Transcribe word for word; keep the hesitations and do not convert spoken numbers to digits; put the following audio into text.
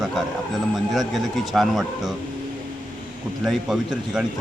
प्रकार आहे. आपल्याला मंदिरात गेलं की छान वाटतं, कुठल्याही पवित्र ठिकाणी.